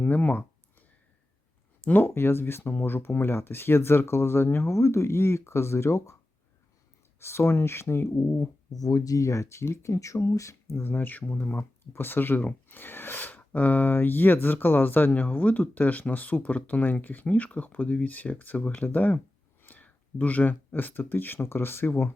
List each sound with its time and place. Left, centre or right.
0.0 s a sound: left
1.8 s speech: left
7.2 s speech: left
8.9 s speech: left
10.8 s speech: left